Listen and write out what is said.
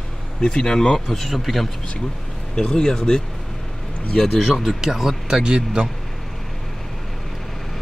Mais finalement, enfin, ça pique un petit peu, c'est cool. Mais regardez, il y a des genres de carottes taguées dedans.